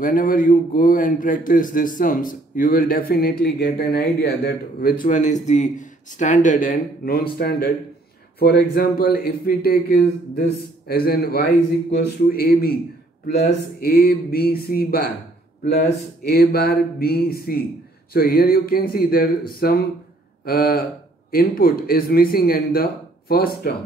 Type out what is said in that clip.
Whenever you go and practice these sums, you will definitely get an idea that which one is the standard and non-standard. For example, if we take this as an y is equals to AB plus ABC bar plus A bar BC. So here you can see there some input is missing in the first term.